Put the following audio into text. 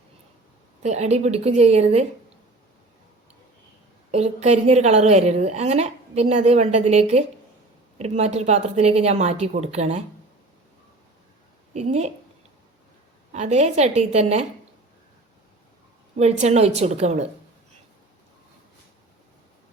ഇത് അടി പിടിക്കും ചെയ്യരുത്, ഒരു കരിഞ്ഞൊരു കളറ് വരരുത്. അങ്ങനെ പിന്നെ അത് വെണ്ടതിലേക്ക് മറ്റൊരു പാത്രത്തിലേക്ക് ഞാൻ മാറ്റി കൊടുക്കുകയാണേ. ഇനി അതേ ചട്ടിയിൽ തന്നെ വെളിച്ചെണ്ണ ഒഴിച്ച് കൊടുക്കുക നമ്മൾ.